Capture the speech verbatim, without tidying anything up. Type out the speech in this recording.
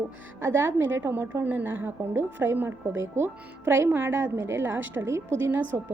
ಅದಾದಮೇಲೆ ಟೊಮೊಟೊ ಹಣ್ಣನ್ನು ಹಾಕ್ಕೊಂಡು ಫ್ರೈ ಮಾಡ್ಕೋಬೇಕು. ಫ್ರೈ ಮಾಡಾದಮೇಲೆ ಲಾಸ್ಟಲ್ಲಿ ಪುದೀನ ಸೊಪ್ಪು.